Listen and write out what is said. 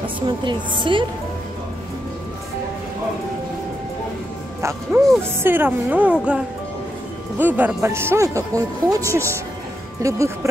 Посмотреть сыр. Так, ну, сыра много. Выбор большой, какой хочешь. Любых.